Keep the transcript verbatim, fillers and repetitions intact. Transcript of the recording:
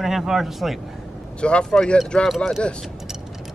And a half hours of sleep. So how far you had to drive it like this?